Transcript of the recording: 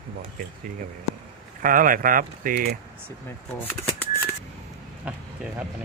บอกเปลี่ยน C กับค่าเท่าไหร่ครับ C 10 ไมโคร อ่ะโอเคครับตอนนี้